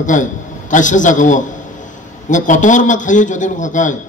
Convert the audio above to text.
Kai kaisa jagao kotorma khaiwi jodi nukha kai.